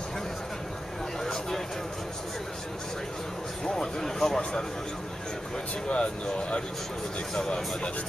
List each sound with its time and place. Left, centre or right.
1.2 s a sound: centre
3.6 s speech: centre
5.9 s speech: left